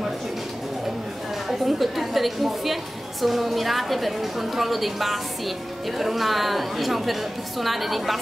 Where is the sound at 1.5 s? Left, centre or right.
Centre.